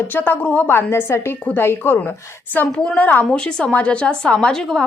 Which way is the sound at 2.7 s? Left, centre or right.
Centre.